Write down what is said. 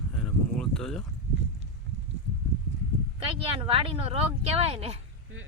એનું મૂળ તો જો. કઈ આને વાડીનો રોગ કહેવાય ને.